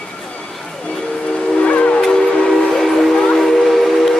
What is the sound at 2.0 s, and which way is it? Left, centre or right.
Train, centre.